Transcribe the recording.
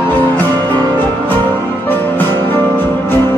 (no speech)